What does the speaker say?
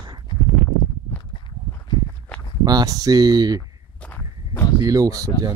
Ma sì, di lusso, gente.